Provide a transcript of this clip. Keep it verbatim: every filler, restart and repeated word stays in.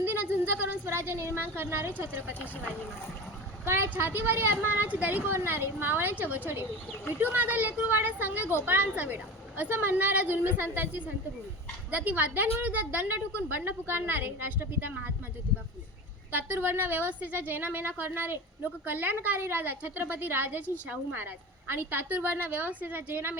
झुंज करून स्वराज्य निर्माण करणारे छत्रपती शिवाजी महाराज. काळ्या छातीवरी अभिमानाची दरी कोरणारे मावळ्यांचे वछडे, विठू माझा लेकरूवाडा संगे गोपाळांचा वेडा असं म्हणणाऱ्या जुलमी संतांची संतभूमी. जातीवाद्यांविरुद्ध दंड ठोकून बंड पुकारणारे राष्ट्रपिता महात्मा ज्योतिबा फुले. चातुर्वर्ण व्यवस्थेचा जैनामेना करणारे लोक कल्याणकारी राजा छत्रपती राजर्षी शाहू महाराज आणि चातुर्वर्ण व्यवस्थेचा जैना.